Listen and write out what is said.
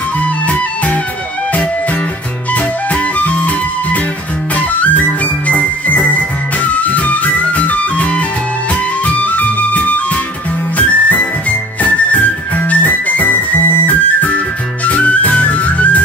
(no speech)